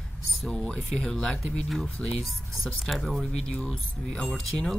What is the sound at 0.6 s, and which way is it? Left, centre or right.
Speech, centre.